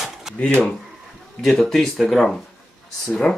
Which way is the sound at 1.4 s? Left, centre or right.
Centre.